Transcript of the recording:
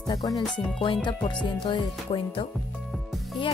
Está con el 50% de descuento. Y